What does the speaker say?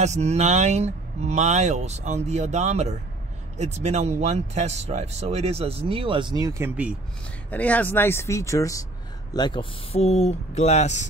Has 9 miles on the odometer. It's been on one test drive, so it is as new as new can be. And it has nice features like a full glass.